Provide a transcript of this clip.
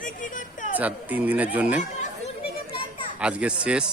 4-3 দিনের জন্যে। আজকে শেষ।